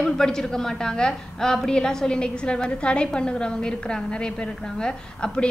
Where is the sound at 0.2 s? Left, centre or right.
Centre.